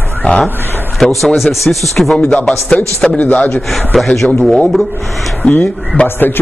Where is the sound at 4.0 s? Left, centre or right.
Centre.